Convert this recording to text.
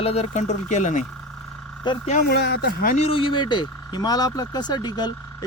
जर कंट्रोल केलं नाही तर त्यामुळे आता हा निरोगी बेट आहे, ही माल आपला कसा टिकल?